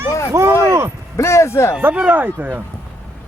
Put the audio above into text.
Ну, Ближе! Забирайте.